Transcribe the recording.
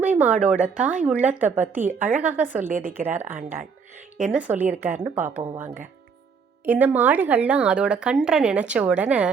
மாடோட தாய் உள்ளத்தை பத்தி அழகாக சொல்லியிருக்கிறார் ஆண்டாள். என்ன சொல்லியிருக்காருன்னு பார்ப்போம் வாங்க. இந்த மாடுகள்லாம் அதோட கன்றை நினைச்ச உடனே